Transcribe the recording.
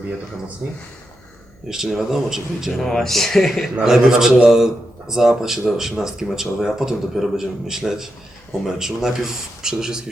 Bije trochę mocniej? Jeszcze nie wiadomo, czy wyjdziemy. No właśnie. No, ale Najpierw trzeba załapać się do osiemnastki meczowej, a potem dopiero będziemy myśleć o meczu. Najpierw przede wszystkim.